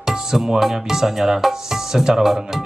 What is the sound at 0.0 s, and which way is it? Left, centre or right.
Speech, centre.